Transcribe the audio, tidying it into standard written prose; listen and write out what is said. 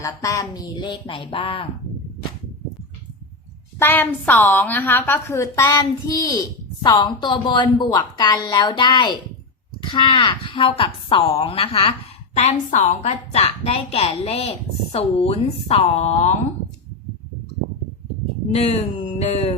ละแต้มมีเลขไหนบ้าง แต้ม2นะคะก็คือแต้มที่2ตัวบนบวกกันแล้วได้ ค่าเท่ากับ2นะคะ แต้ม2ก็จะได้แก่เลข0 2 1 1